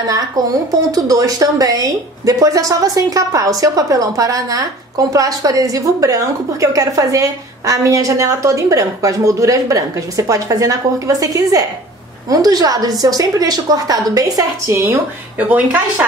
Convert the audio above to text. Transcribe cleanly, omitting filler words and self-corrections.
Com 1.2 também. Depois é só você encapar o seu papelão Paraná com plástico adesivo branco, porque eu quero fazer a minha janela toda em branco, com as molduras brancas. Você pode fazer na cor que você quiser. Um dos lados eu sempre deixo cortado bem certinho. Eu vou encaixar.